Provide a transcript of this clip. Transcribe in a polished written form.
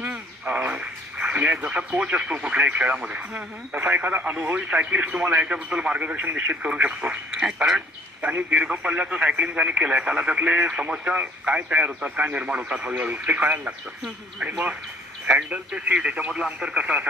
म्हणजे जसा कोच असतो कुठल्याही खेळामध्ये, तसा एखादा अनुभवी सायकलिस्ट तुम्हाला याच्याबद्दल मार्गदर्शन निश्चित करू शकतो. कारण त्यांनी दीर्घ पल्ल्याचं सायकलिंग त्यांनी केलंय, त्याला त्यातले समस्या काय तयार होतात, काय निर्माण होतात हळूहळू ते कळायला लागतं. आणि मग हँडल ते सीट याच्यामधलं अंतर कसं असायला.